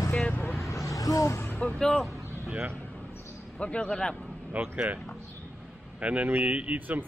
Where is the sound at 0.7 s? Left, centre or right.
Left.